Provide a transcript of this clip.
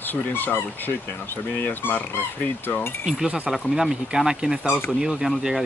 Sweet and sour chicken, o sea, viene ya es más refrito. Incluso hasta la comida mexicana aquí en Estados Unidos ya nos llega.